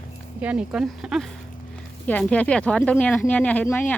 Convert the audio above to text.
แค่นี้ก่อนอ่ะ เพียถอนตรงเนี้ยนะเนี่ยเห็นไหมเนี่ย